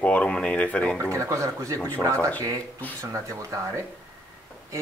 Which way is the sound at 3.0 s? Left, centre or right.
Right.